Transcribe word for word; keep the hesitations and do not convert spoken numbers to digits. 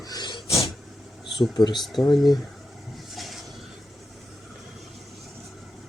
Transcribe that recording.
В супер стані.